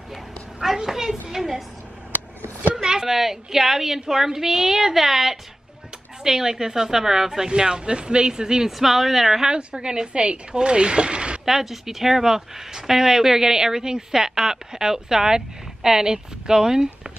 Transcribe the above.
I just can't stand this. It's too messy. Gabby informed me that staying like this all summer, I was like, no, this space is even smaller than our house, for goodness sake. Holy, that would just be terrible. Anyway, we are getting everything set up outside and it's going